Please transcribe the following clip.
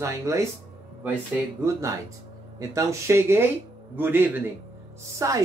Em inglês vai ser good night. Então, cheguei, good evening. Saí.